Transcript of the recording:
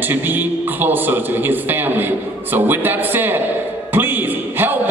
To be closer to his family. So with that said, please help.